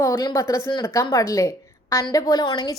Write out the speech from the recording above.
പൗറിലും പത്രാസിലും നടക്കാൻ പാടില്ലേ? അന്റെ പോലെ ഉണങ്ങി.